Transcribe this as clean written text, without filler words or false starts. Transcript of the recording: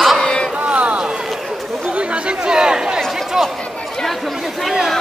거북이 가든지. 10초. 야, 경기.